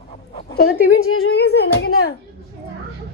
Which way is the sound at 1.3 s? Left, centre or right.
Left.